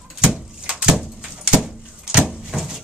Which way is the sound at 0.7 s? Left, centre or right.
Centre.